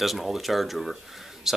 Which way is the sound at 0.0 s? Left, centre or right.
Centre.